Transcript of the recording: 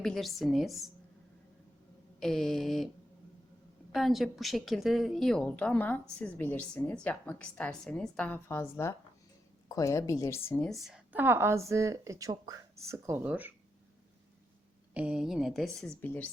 Bilirsiniz. Bence bu şekilde iyi oldu ama siz bilirsiniz. Yapmak isterseniz daha fazla koyabilirsiniz. Daha azı çok sık olur. Yine de siz bilirsiniz.